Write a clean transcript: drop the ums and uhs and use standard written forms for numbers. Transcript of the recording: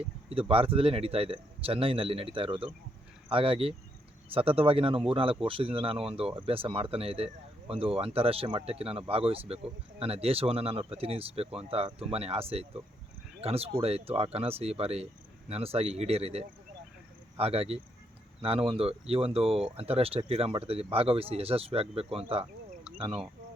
ಇದು ಭಾರತದಲ್ಲೇ ನಡೀತಾ ಇದೆ, ಚೆನ್ನೈನಲ್ಲಿ ನಡೀತಾ ಇರೋದು. ಹಾಗಾಗಿ ಸತತವಾಗಿ ನಾನು 3-4 ವರ್ಷದಿಂದ ನಾನು ಒಂದು ಅಭ್ಯಾಸ ಮಾಡ್ತಾನೇ ಇದ್ದೆ. ಒಂದು ಅಂತಾರಾಷ್ಟ್ರೀಯ ಮಟ್ಟಕ್ಕೆ ನಾನು ಭಾಗವಹಿಸಬೇಕು, ನನ್ನ ದೇಶವನ್ನು ನಾನು ಪ್ರತಿನಿಧಿಸಬೇಕು ಅಂತ ತುಂಬಾ ಆಸೆ ಇತ್ತು, ಕನಸು ಕೂಡ ಇತ್ತು. ಆ ಕನಸು ಈ ಬಾರಿ ನನಸಾಗಿ ಈಡೇರಿದೆ. ಹಾಗಾಗಿ ನಾನು ಈ ಒಂದು ಅಂತಾರಾಷ್ಟ್ರೀಯ ಕ್ರೀಡಾ ಮಟ್ಟದಲ್ಲಿ ಭಾಗವಹಿಸಿ ಯಶಸ್ವಿಯಾಗಬೇಕು ಅಂತ ನಾನು.